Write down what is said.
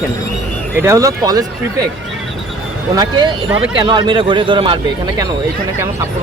এটা হলো college prefect, ওনাকে এভাবে কেন আর্মিরা ঘুরে ধরে মারবে? এখানে কেন থাপ্পড়?